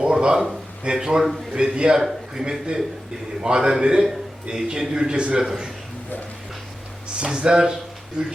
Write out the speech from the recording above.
Oradan petrol ve diğer kıymetli madenleri kendi ülkesine taşıyor. Sizler ülke